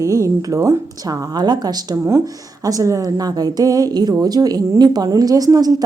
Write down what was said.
ఇంట్లో చాలా కష్టము. అసలు నాకైతే ఈరోజు ఎన్ని పనులు చేసినా అసలు.